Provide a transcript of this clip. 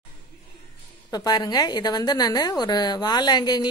இப்போ பாருங்கள், இதை வந்து நான் ஒரு வால் ஹேங்கிங்.